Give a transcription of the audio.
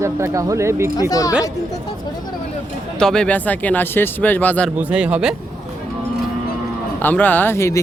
টাকা হলে বিক্রি করবে, তবে বেচা কেনা শেষমেশ বাজার বুঝেই হবে। আমরা এই দিক।